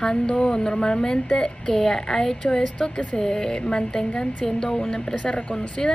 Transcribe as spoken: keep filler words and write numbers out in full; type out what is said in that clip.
Normalmente, que ha hecho esto que se mantengan siendo una empresa reconocida.